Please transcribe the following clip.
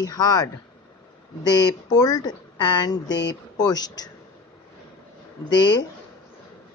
Hard. They pulled and they pushed. They